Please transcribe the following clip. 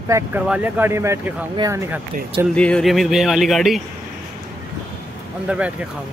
Pack करवा लिया, गाड़ी में बैठ के खाऊंगे, यहाँ नहीं खाते। चल दी और अमित भैया वाली गाड़ी, अंदर बैठ के खाऊंगे।